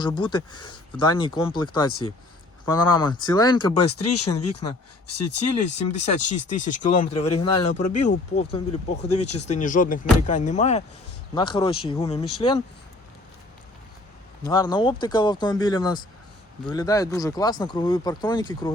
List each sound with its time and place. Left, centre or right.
0.2 s speech: centre
3.9 s speech: left
5.4 s speech: centre
9.0 s speech: left
9.5 s speech: left
14.4 s speech: centre